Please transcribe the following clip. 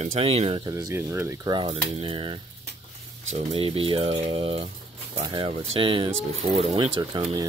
Container because it's getting really crowded in there. So maybe if I have a chance before the winter come in,